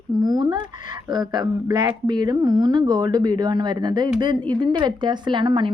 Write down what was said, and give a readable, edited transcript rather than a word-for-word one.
3 black ബീഡും 3 gold ബീഡുമാണ് വരുന്നത്. ഇതിന്റെ വ്യത്യാസത്തിലാണ് മണി.